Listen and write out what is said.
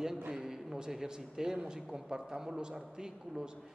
En que nos ejercitemos y compartamos los artículos.